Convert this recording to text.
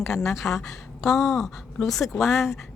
กันนะคะ ก็รู้สึกว่า